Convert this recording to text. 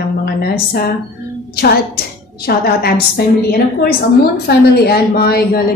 Mga nasa chat. Shout out Abs family and of course Amon family and my Gala.